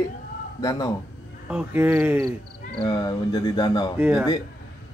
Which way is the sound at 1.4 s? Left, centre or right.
Centre.